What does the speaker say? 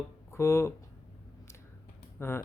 লক্ষ।